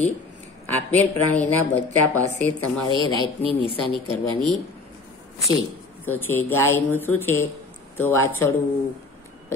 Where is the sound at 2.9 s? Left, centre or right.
Right.